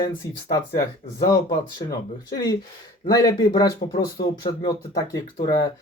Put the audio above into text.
W stacjach zaopatrzeniowych, czyli najlepiej brać po prostu przedmioty takie, które